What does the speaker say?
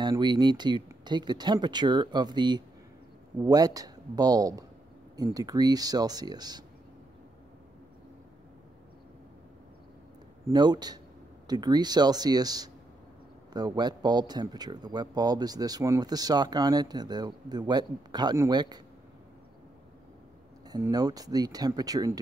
And we need to take the temperature of the wet bulb in degrees Celsius. Note degrees Celsius, the wet bulb temperature. The wet bulb is this one with the sock on it, the wet cotton wick. And note the temperature in